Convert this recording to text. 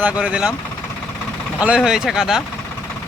করে দিলাম, ভালোই হয়েছে কাদা।